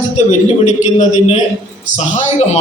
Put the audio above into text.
വെല്ലുവിളിക്കുന്നതിന് സഹായകമാണ്.